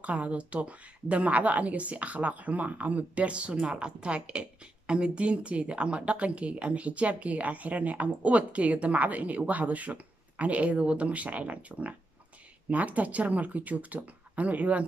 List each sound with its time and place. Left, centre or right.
0.0 s a woman's voice: right